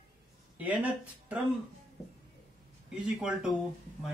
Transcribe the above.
Nth term is equal to.